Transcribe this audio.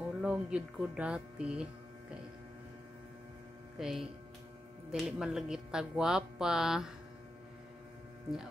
Maulaw gyud ko dati kay dili man lagi ta gwapa. Nya.